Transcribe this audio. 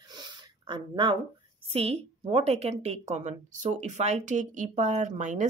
And now see what I can take common. So if I take e power minus